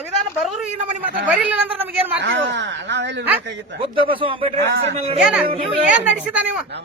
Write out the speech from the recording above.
ಸಂವಿಧಾನ ಬರೆದ್ರು ಈ ನಮ್ಮನಿ ಮಾಡ್ತಾರೆ, ಬರೀಲಿಲ್ಲ ಅಂದ್ರೆ ನಮ್ಗೆ ಏನ್ ಮಾಡ್ತೀವಿ? ಬುದ್ಧ ಬಸವ ಅಂಬೇಡ್ಕರ್ ಹೆಸರ ಮೇಲೆ. ಏನ ನೀವು ಏನ್ ನಡೆಸಿದ ನೀವು?